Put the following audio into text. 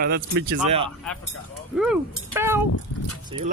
That's Mitch's out. Africa. Woo! Bow. See you later.